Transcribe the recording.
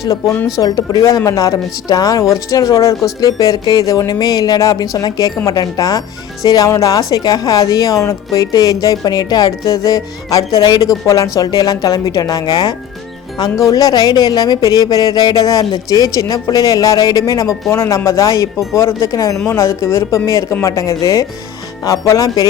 போகணுன்னு சொல்லிட்டு பிடிவாதம் பண்ண ஆரம்பிச்சிட்டான். ஒரிஜினல் ரோலர் கோஸ்ட்லேயே போயிருக்க, இது ஒன்றுமே இல்லைடா அப்படின்னு சொன்னால் கேட்க மாட்டேன்ட்டான். சரி, அவனோட ஆசைக்காக அதையும் அவனுக்கு போயிட்டு என்ஜாய் பண்ணிவிட்டு அடுத்த ரைடுக்கு போகலான்னு சொல்லிட்டு எல்லாம் கிளம்பிட்டோம் நாங்கள். அங்கே உள்ள ரைடு எல்லாமே பெரிய பெரிய ரைடாக தான் இருந்துச்சு. சின்ன பிள்ளையில எல்லா ரைடுமே நம்ம போனோம் நம்ம தான். இப்போ போகிறதுக்கு நான் என்னமோ அதுக்கு விருப்பமே இருக்க மாட்டேங்குது. அப்போல்லாம் பெரிய.